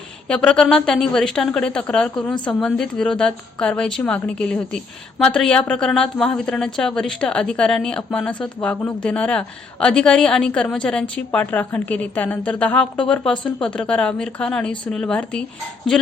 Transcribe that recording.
या प्रकरणात त्यांनी वरिष्ठांकडे तक्रार करून संबंधित विरोधात कारवाईची मागणी केली होती. मात्र या प्रकरणात महावितरणच्या वरिष्ठ अधिकाऱ्यांनी अपमानास्पद वागणूक देणाऱ्या अधिकारी आणि कर्मचाऱ्यांची पाठराखण केली. त्यानंतर 10 ऑक्टोबरपासून पत्रकार आमिर खान आणि सुनील भारती.